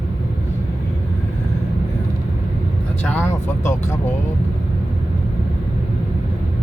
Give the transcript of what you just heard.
ตอนเช้าฝนตกครับผม